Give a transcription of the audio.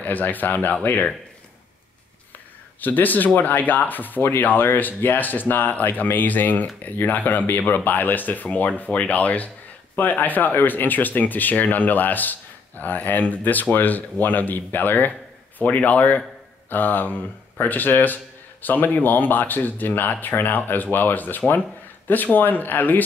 As I found out later. So this is what I got for $40. Yes, it's not like amazing. You're not going to be able to buylist it for more than $40. But I felt it was interesting to share nonetheless. And this was one of the better $40 purchases. Some of the long boxes did not turn out as well as this one. This one, at least.